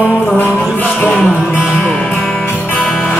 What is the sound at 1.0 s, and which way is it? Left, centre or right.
Music, left.